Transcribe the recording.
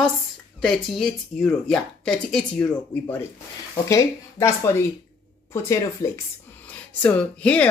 Cost 38 euro. Yeah, 38 euro we bought it. Okay, that's for the potato flakes. So here.